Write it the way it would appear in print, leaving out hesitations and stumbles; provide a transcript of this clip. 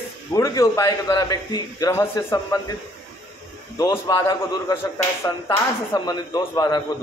गुड़ के उपाय के द्वारा व्यक्ति ग्रह से संबंधित दोष बाधा को दूर कर सकता है, संतान से संबंधित दोष बाधा को।